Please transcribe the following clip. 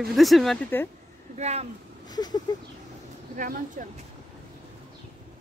বিদেশের মাটিতে? গ্রামাঞ্চল।